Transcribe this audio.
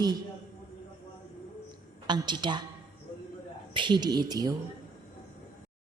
আংটিটা ফিরিয়ে দিও।